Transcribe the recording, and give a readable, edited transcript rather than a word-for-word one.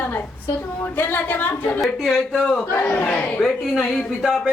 त्यांना त्या मागच्या बेटी है तो बेटी नहीं पिता पे.